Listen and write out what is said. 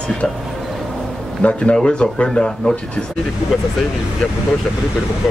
6 na kina uwezo wa kwenda noti 9. Ili kubwa sasa hivi ya kutosha kuliko ilivyokuwa.